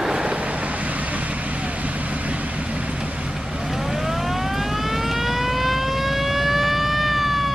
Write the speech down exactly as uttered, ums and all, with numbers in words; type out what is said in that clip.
(no speech)